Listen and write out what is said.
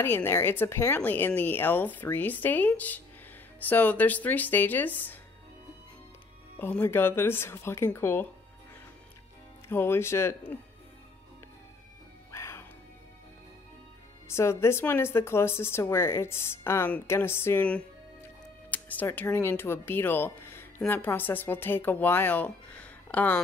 In there. It's apparently in the L3 stage. So there's 3 stages. Oh my god, that is so fucking cool. Holy shit. Wow. So this one is the closest to where it's gonna soon start turning into a beetle, and that process will take a while.